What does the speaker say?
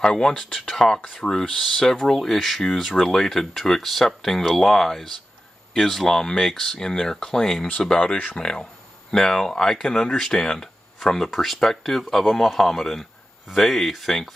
I want to talk through several issues related to accepting the lies Islam makes in their claims about Ishmael. Now, I can understand, from the perspective of a Mohammedan, they think